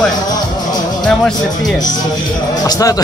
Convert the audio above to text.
Ne može se pije. A šta je to?